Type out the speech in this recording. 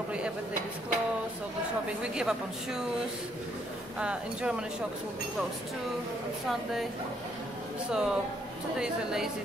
Probably everything is closed, all the shopping. We give up on shoes. In Germany, shops will be closed too on Sunday. So today is a lazy